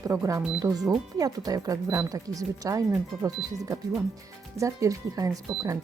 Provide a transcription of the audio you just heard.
Program do zup. Ja tutaj akurat wybrałam taki zwyczajny, po prostu się zgapiłam. Zatwierdź, klikając pokrętłem.